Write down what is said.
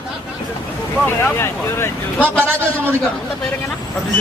പരാജയം സമ്മതിക്കണം.